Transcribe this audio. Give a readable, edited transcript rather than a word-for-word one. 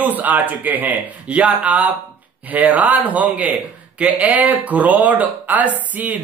आ चुके हैं। यार आप हैरान होंगे कि 1 करोड़ 80